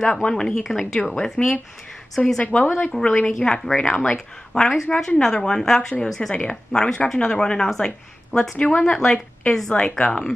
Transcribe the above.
That one when he can like do it with me. So he's like, what would like really make you happy right now? I'm like, why don't we scratch another one? Actually, it was his idea. Why don't we scratch another one? And I was like, let's do one that like is like